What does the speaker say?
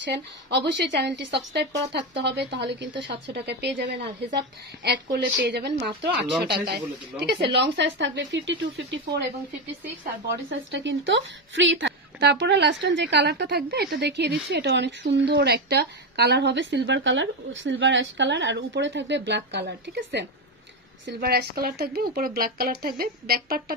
অবশ্যই চ্যানেলটি সাবস্ক্রাইব করা থাকতে হবে, তাহলে কিন্তু 700 টাকায় পেয়ে যাবেন। আর হিজাব অ্যাড করলে পেয়ে যাবেন মাত্র 800 টাকায়, ঠিক আছে? লং সাইজ থাকবে 52, 54 এবং 56, আর বডি সাইজটা কিন্তু ফ্রি থাকবে। তারপরে লাস্ট যে কালারটা থাকবে এটা দেখিয়ে দিচ্ছি। এটা অনেক সুন্দর একটা কালার হবে, silver colour, silver ash colour, আর উপরে থাকবে ব্ল্যাক কালার, ঠিক আছে? Silver ash colour থাকবে, উপরে ব্ল্যাক কালার থাকবে। ব্যাক পার্টটা।